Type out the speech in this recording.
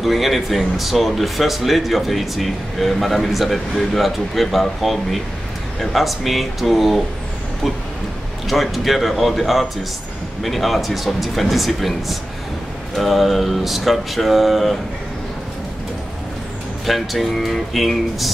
Doing anything. So the First Lady of Haiti, Madame Elisabeth de la Tour Préval, called me and asked me to join together all the artists, many artists of different disciplines, sculpture, painting, inks.